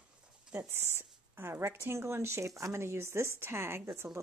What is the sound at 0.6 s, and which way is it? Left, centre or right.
Speech, right.